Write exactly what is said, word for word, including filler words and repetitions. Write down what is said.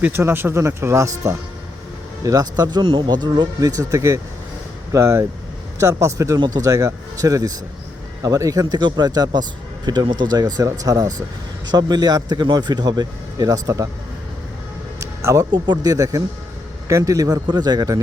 পিছনে আসার জন্য একটা রাস্তা, এই রাস্তার জন্য ভদ্রলোক নিচে থেকে প্রায় চার পাঁচ ফিটের মতো জায়গা ছেড়ে দিচ্ছে। আবার এখান থেকেও প্রায় চার পাঁচ ফিটের মতো জায়গা ছাড়া আছে। সব মিলিয়ে আট থেকে নয় ফিট হবে এই রাস্তাটা। আবার উপর দিয়ে দেখেন ক্যান্টিলিভার করে জায়গাটা।